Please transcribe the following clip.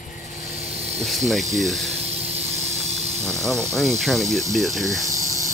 This snake is. I ain't trying to get bit here.